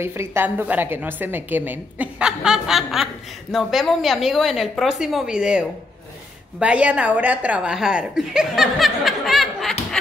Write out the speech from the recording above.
Estoy fritando para que no se me quemen. Nos vemos, mi amigo, en el próximo video. Vayan ahora a trabajar.